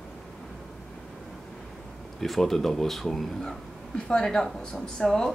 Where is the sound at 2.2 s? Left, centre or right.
Centre.